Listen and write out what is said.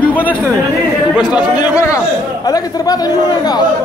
اوبه نشته دی. اوبه شته، شو ورغه هلکه تر باده ورغه.